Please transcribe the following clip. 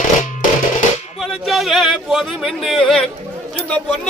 பொழைச்சாலே போதும் என்ன இந்த பொண்ணு.